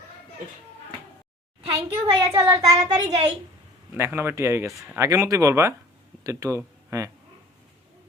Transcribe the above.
Thank you ভাইয়া, চলো তাড়াতাড়ি যাই। এখন আবার একটু ইয়ে হয়ে গেছে, আগের মতোই বলবা তো একটু। হ্যাঁ।